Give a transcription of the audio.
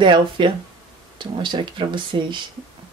Deixa eu mostrar aqui pra vocês.